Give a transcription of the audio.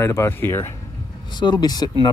Right about here. So it'll be sitting up.